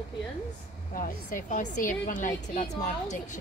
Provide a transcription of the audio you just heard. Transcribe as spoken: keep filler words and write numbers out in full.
Right, so if I see everyone later, that's my prediction.